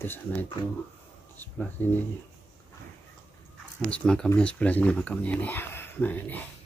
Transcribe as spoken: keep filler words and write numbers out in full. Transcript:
Di sana itu sebelah sini, harus makamnya sebelah sini, makamnya ini. Nah ini.